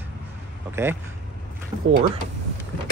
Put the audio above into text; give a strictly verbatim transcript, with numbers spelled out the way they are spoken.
Okay? Or